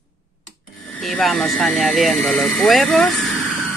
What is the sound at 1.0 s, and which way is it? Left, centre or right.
Speech, centre.